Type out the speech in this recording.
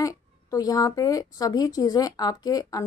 तो यहाँ पे सभी चीज़ें आपके।